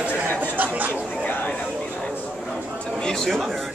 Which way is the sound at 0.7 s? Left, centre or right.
Right.